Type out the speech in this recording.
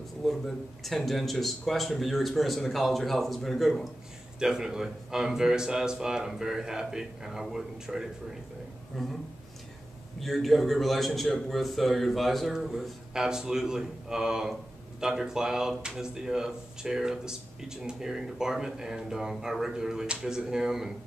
It's a little bit tendentious question, but your experience in the College of Health has been a good one. Definitely. I'm very satisfied, I'm very happy, and I wouldn't trade it for anything. Mm-hmm. Do you have a good relationship with your advisor? Absolutely. Dr. Cloud is the chair of the speech and hearing department, and I regularly visit him and